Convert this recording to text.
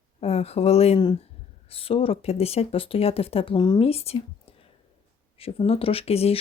Хвилин 40-50 постояти в теплому місці, щоб воно трошки зійшло.